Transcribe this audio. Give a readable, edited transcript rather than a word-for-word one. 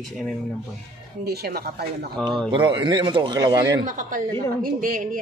6 mm lang po eh. Hindi siya makapal na makapal. Oh, Pero hindi naman ito kakalawangin. Makapal na makapal. Hindi.